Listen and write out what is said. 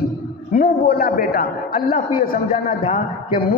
मुंह बोला बेटा। अल्लाह को यह समझाना था कि मुंह।